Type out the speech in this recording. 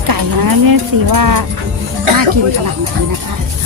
ไก่นะเนี่ยสิว่า น่ากินขนาดไหนนะคะ